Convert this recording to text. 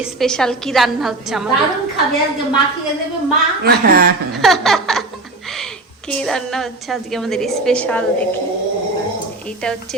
Special কি রান্না হচ্ছে আমাদের? দারুণ খাবে আজকে, মাখিয়ে দেবে মা। কি রান্না হচ্ছে আজকে আমাদের স্পেশাল দেখি। এটা হচ্ছে।